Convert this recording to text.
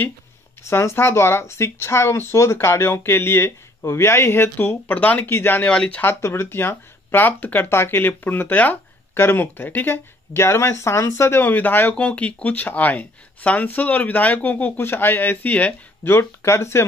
संस्था द्वारा शिक्षा एवं शोध कार्यों के लिए व्यय हेतु प्रदान की जाने वाली छात्रवृत्तियां प्राप्तकर्ता के लिए पूर्णतया करमुक्त है। ठीक है। 11वां, सांसद एवं विधायकों की कुछ आय। सांसद और विधायकों को कुछ आय ऐसी है जो कर से